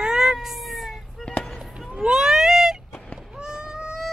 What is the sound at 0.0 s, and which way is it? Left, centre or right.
Cat, centre.